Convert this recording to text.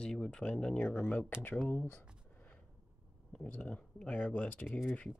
You would find on your remote controls. There's a IR blaster here. If you